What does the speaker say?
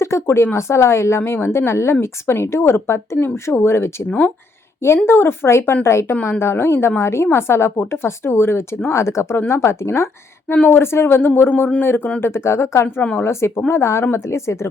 இருக்கக்கூடிய மசாலா எல்லாமே வந்து நல்லா மிக்ஸ் பண்ணிவிட்டு ஒரு 10 நிமிஷம் ஊற வச்சிடணும். எந்த ஒரு ஃப்ரை பண்ணுற ஐட்டமாக இருந்தாலும் இந்த மாதிரி மசாலா போட்டு ஃபஸ்ட்டு ஊற வச்சிடணும். அதுக்கப்புறம் தான் பார்த்திங்கன்னா நம்ம ஒரு சிலர் வந்து மொறு மொறுன்னு இருக்கணுன்றதுக்காக கார்ன்ஃப்ளவர் மாவுலாம் சேர்ப்போம்ல, அது ஆரம்பத்துலேயே சேர்த்துருக்கோம்.